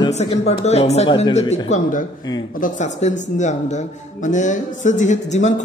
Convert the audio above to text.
Second part do excitement dé tikko angudak. Odok suspense dé angudak. Mane sé jihetu jiman